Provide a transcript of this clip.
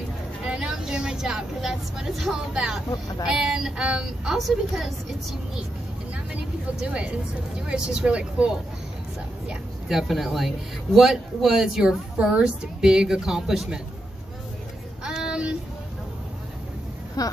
And I know I'm doing my job because that's what it's all about. And also because it's unique and not many people do it, and so to do it, it's just really cool. So, yeah. Definitely. What was your first big accomplishment?